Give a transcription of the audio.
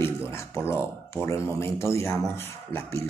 Píldoras. Por el momento, digamos, la píldora.